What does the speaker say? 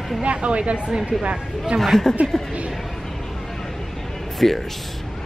That, oh wait, that's the name Tupac. Never mind. Fierce.